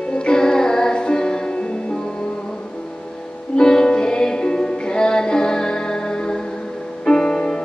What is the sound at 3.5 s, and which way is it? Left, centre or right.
Music, centre.